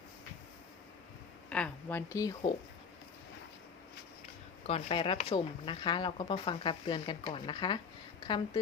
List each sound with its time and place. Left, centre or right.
1.5 s speech: centre
4.6 s speech: left